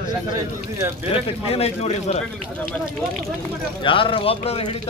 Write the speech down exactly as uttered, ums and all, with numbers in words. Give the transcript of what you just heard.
Clean ಐತಿ ನೋಡ್ರಿ sir. ಯಾರ ಒಬ್ರ ಹಿಡಿತ.